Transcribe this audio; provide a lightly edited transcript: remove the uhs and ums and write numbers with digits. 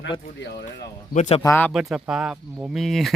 นักผู้เดียวเลยเรา เบิดสภาพเบิดสภาพบ่มี